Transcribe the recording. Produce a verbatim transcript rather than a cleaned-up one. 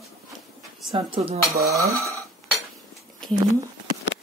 Sen tadına bak. Bakayım.